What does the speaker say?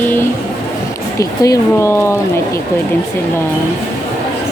Tikoy roll. May tikoy din sila.